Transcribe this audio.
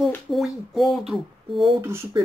Um encontro com outro super.